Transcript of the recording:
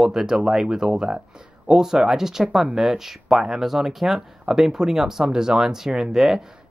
The delay with all that. Also, I just checked my merch by Amazon account. I've been putting up some designs here and there.